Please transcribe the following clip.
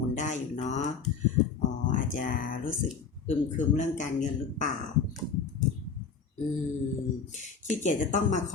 นได้อยู่เนาะ อ๋ออาจจะรู้สึกอึมครึมเรื่องการเงินหรือเปล่า ขี้เกียจจะต้องมา